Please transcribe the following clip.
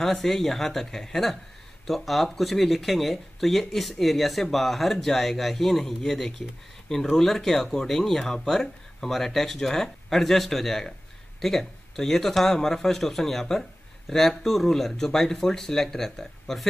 से यहाँ तक है, है ना। तो आप कुछ भी लिखेंगे तो ये इस एरिया से बाहर जाएगा ही नहीं। ये देखिए इन रूलर के अकॉर्डिंग यहाँ पर हमारा टेक्स्ट जो है एडजस्ट हो जाएगा, ठीक है। तो ये तो था हमारा फर्स्ट ऑप्शन यहाँ पर rap to ruler, जो by default select रहता है। और फिर